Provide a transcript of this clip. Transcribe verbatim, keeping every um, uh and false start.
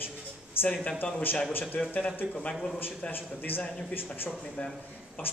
Szerintem tanulságos a történetük, a megvalósításuk, a dizájnjuk is, meg sok minden.